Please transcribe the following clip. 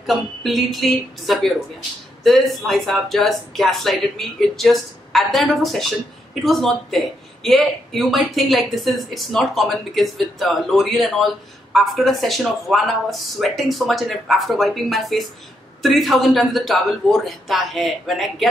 Completely disappear हो गया. This bhai sahab just gaslighted me. It just, at the end of a session, it was not there. Yeah, you might think like this is, it's not common because with L'Oreal and all, after a session of 1 hour sweating so much and after wiping my face 3,000 times with the towel, wo rehta hai. When I get